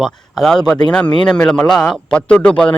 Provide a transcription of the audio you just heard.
அதாவது பார்த்திங்கன்னா மீனமிலமெல்லாம் 10 to 15.